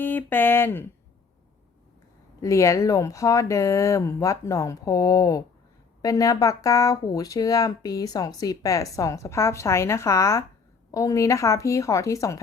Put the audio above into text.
นี่เป็น เหรียญหลวงพ่อเดิม วัดหนองโพ เป็นเนื้อบักก้าหูเชื่อมปี 2482 สภาพใช้นะคะ องค์นี้นะคะพี่ขอที่